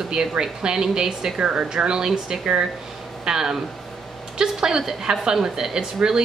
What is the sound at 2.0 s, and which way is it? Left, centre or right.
Speech, right.